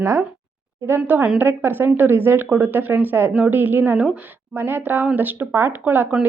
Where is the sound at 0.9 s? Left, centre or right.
Right.